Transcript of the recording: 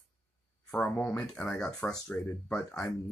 for a moment, and I got frustrated, but I'm